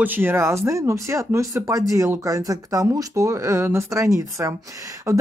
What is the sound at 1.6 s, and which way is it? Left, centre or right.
Speech, right.